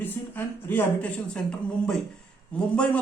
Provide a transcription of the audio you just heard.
Medicine and Rehabilitation Centre, Mumbai. मुंबईमध्ये.